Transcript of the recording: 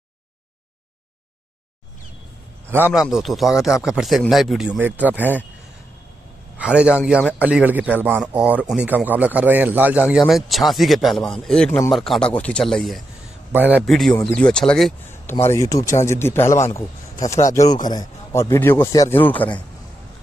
राम राम दोस्तों, स्वागत है आपका फिर से एक नए वीडियो में। एक तरफ हैं हरे जांगिया में अलीगढ़ के पहलवान और उन्हीं का मुकाबला कर रहे हैं लाल जांगिया में झांसी के पहलवान। एक नंबर कांटा कुश्ती चल रही है। बने रहे वीडियो में। वीडियो अच्छा लगे तो हमारे यूट्यूब चैनल जिद्दी पहलवान को सब्सक्राइब जरूर करें और वीडियो को शेयर जरूर करें।